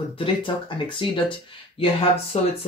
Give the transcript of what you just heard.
Verdrietig. En ik zie dat je hebt zoiets.